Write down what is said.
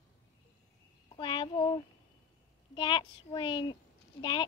Gravel. That